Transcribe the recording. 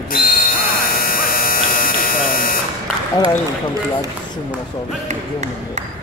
I didn't come to. I just assumed when I saw this Gilman that.